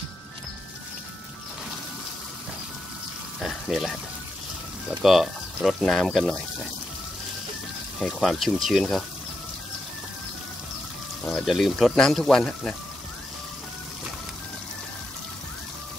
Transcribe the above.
นี่แหละ แล้วก็รดน้ำกันหน่อยนะ ให้ความชุ่มชื้นเขา อย่าลืมรดน้ำทุกวันนะ